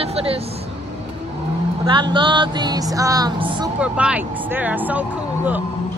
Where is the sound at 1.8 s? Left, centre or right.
Centre.